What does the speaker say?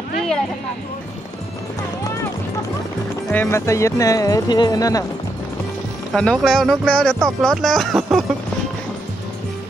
ที่อะไรทั้งนั้น ไอ้มัสยิดเนี่ยไอ้ที่นั่นน่ะ นุกแล้วนุกแล้วเดี๋ยวตกรถแล้ว